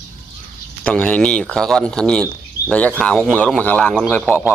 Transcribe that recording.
ต้องให้นี่เขาก่อน อันนี้ได้จัก 5-6 มื้อลงมาข้างล่างก่อนค่อยเพาะพร้อม